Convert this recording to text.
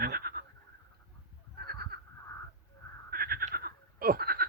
Oh.